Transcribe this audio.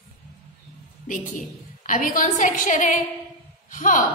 देखिए अब ये कौन सा अक्षर है? ह।